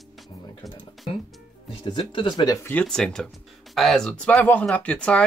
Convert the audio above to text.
Mein Kalender. Nicht der 7., das wäre der 14. Also, 2 Wochen habt ihr Zeit.